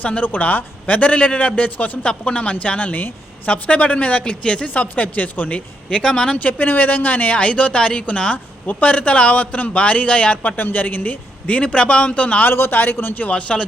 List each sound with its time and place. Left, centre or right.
0.0 s a man's voice: left
2.0 s a man's voice: left
4.7 s a man's voice: left
6.0 s speech: left
6.4 s speech: left
7.3 s a man's voice: left
10.6 s speech: left
11.6 s a man's voice: left
12.5 s a man's voice: left
13.3 s speech: left